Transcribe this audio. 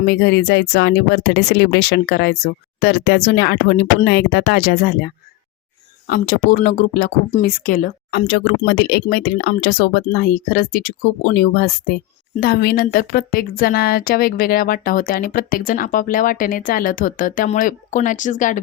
आम्ही घरी जायचो आणि बर्थडे सेलिब्रेशन करायचो. तर त्या जुन्या आठवणी पुन्हा एकदा ताज्या झाल्या. आमच्या पूर्ण ग्रुपला खूप मिस केलं. आमच्या ग्रुपमधील एक मैत्रीण आमच्यासोबत नाही. खरंच तिची खूप उणीव भासते. दहावीनंतर प्रत्येक जणाच्या वेगवेगळ्या वाटा होत्या आणि प्रत्येकजण आपापल्या वाटेने चालत होतं, त्यामुळे कोणाचीच गाठ.